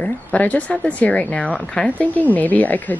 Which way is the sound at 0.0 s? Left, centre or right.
Centre.